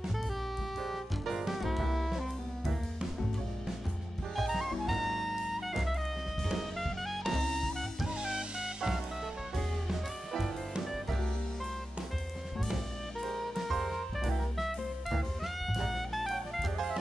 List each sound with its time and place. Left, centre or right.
0.8 s music: centre
4.4 s jazz: centre
6.8 s music: centre
8.2 s music: centre
9.8 s music: centre
13.2 s music: centre